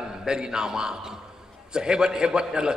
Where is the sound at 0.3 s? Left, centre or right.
Right.